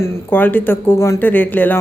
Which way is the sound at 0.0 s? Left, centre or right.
Centre.